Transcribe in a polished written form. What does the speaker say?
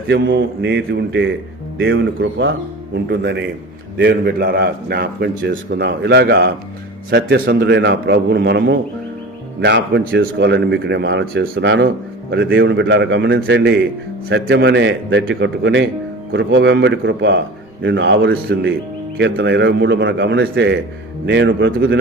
సత్యము నీతి ఉంటే దేవుని కృప ఉంటుందని దేవుని బిడ్డలారా జ్ఞాపకం చేసుకుందాం. ఇలాగా సత్యసంధుడైన ప్రభువును మనము జ్ఞాపకం చేసుకోవాలని మీకు నేను మనవి చేస్తున్నాను. మరి దేవుని బిడ్డలారా గమనించండి, సత్యమనే దట్టి కట్టుకుని కృప వెంబడి కృప నిన్ను ఆవరిస్తుంది. కీర్తన 23 మనం గమనిస్తే, నేను బ్రతుకు.